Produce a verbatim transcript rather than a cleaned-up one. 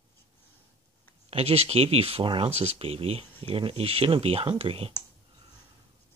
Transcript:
I just gave you four ounces, baby. You're, you shouldn't be hungry.